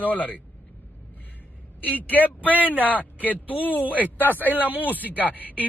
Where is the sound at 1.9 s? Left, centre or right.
Left.